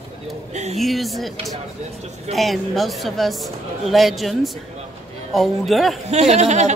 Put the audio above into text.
Use it. And most of us legends, older, in other